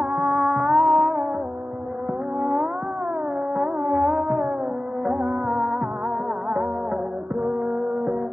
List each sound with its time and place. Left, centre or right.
0.0 s music: right
0.3 s music: centre
2.4 s music: centre